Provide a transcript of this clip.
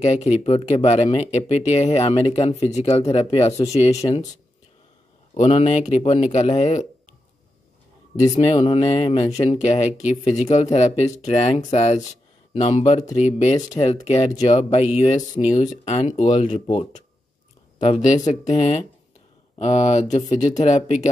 का एक रिपोर्ट के बारे में। APTA है American physical therapy associations. उन्होंने एक रिपोर्ट निकाला है जिसमें उन्होंने मेंशन किया है कि physical therapist ranks as number 3 best health care job by US News and World Report। तो आप देख सकते हैं जो फिजियोथेरेपी का।